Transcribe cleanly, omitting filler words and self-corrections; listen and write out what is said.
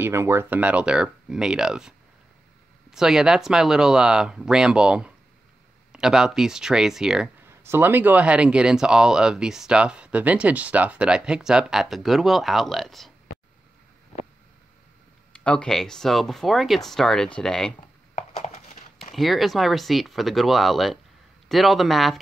Even worth the metal they're made of. So yeah, that's my little ramble about these trays here. So let me go ahead and get into all of the stuff, the vintage stuff that I picked up at the Goodwill Outlet. Okay, so before I get started today, here is my receipt for the Goodwill Outlet. Did all the math,